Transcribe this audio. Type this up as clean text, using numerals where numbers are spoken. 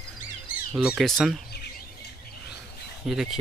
Location. ये देखिए।